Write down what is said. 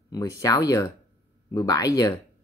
16 giờ, 17 giờ.